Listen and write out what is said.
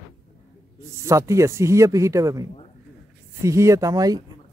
සතිය සිහිය පිහිටවමින්, සිහිය තමයි.